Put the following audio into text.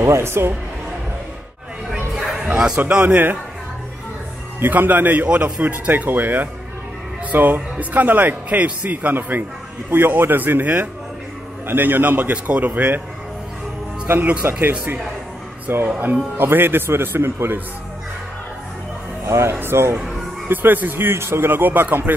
All right, so down here, you come down here, you order food to take away, yeah? So it's kind of like KFC kind of thing. You put your orders in here, and then your number gets called over here. It kind of looks like KFC. So, and over here, this is where the swimming pool is. All right, so this place is huge, so we're gonna go back and play.